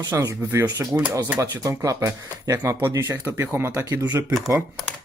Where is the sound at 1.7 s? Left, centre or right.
Right.